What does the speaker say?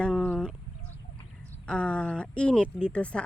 Ng init dito sa